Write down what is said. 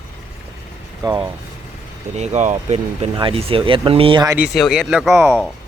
ก็ ตัวนี้ก็เป็น High Diesel S มันมี High Diesel S แล้วก็